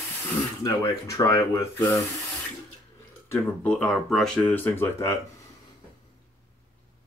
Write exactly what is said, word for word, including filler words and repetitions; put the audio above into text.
That way I can try it with uh, different uh, brushes, things like that.